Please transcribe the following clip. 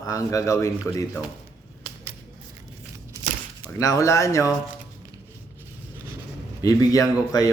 Ang gagawin ko dito. Pag nahulaan nyo, bibigyan ko kayo.